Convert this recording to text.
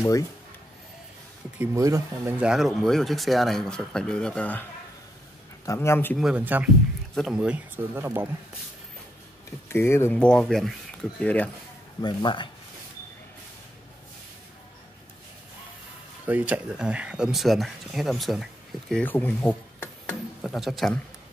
Mới, cực kỳ mới luôn. Em đánh giá cái độ mới của chiếc xe này phải được 85-90%, rất là mới, sơn rất là bóng, thiết kế đường bo viền cực kỳ đẹp, mềm mại. Dây chạy âm sườn này, chạy hết âm sườn này, thiết kế khung hình hộp rất là chắc chắn.